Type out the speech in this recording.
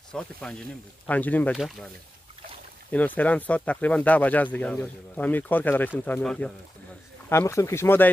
ساعت 5:30 بود. 5:30 بجه؟ بله. اینا فعلا ساعت تقریبا 10 بجه است دیگه. تا همی کار کرده رسیم تا همی. همین قسم که شما در.